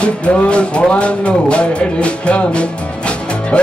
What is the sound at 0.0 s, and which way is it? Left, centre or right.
Music, left.